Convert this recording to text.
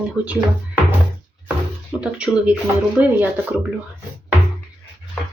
Не хотіла. Ну, так чоловік мій робив, я так роблю.